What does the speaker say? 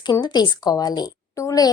కింద తీసుకోవాలి. 2 లేయర్స్.